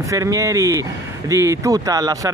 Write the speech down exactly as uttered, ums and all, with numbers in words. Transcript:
Infermieri di tutta la Sardegna.